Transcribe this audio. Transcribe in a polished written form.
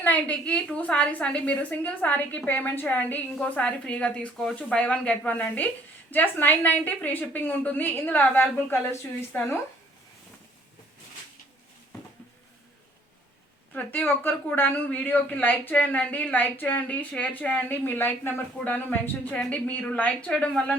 90కి two saris అండి. మీరు single సారీకి పేమెంట్ చేయండి, ఇంకో సారీ ఫ్రీగా తీసుకోవచ్చు. By one get one అండి. Just 990, free shipping ఉంటుంది. ఇందులో అవైలబుల్ కలర్స్ చూపిస్తాను. ప్రతి ఒక్కరు కూడాను వీడియోకి లైక్ చేయండి అండి. లైక్ చేయండి, షేర్ చేయండి. మీ లైక్ నెంబర్ కూడాను మెన్షన్ చేయండి. మీరు లైక్ చేయడం వల్ల.